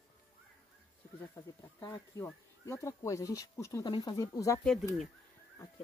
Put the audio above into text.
Se eu quiser fazer pra cá, aqui, ó. E outra coisa, a gente costuma também usar pedrinha. Aqui,